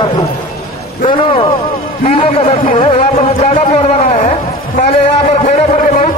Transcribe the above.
दोनों वीरों का धरती है, यहाँ पर ज्यादा पहलवान आए हैं। पहले यहाँ पर घोड़े पर के बहुत।